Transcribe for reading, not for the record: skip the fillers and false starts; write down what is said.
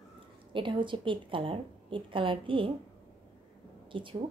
এটা হচ্ছে পিত কালার। পিত কালার দিয়ে কিছু।